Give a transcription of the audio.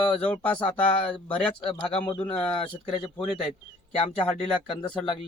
जवळपास आता बऱ्याच भागामधून शेतकऱ्याचे फोन येत आहेत की आमच्या हळदीला कंदसड लागली.